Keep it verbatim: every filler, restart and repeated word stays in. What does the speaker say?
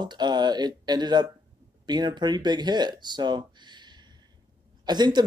Uh, it ended up being a pretty big hit. So I think the